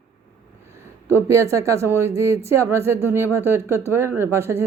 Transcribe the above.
তো পেঁয়াজ আর কাঁচামরিচ দিয়ে দিচ্ছি। আপনারা চাইলে ধনিয়া পাতা এড করতে পারেন। বাসায়।